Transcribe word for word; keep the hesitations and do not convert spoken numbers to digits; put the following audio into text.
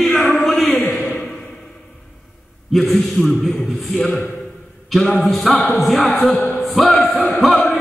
României. E visul meu de fier, ce l-am visat o viață fără să-l.